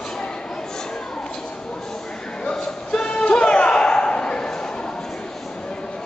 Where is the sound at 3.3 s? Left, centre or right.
Left.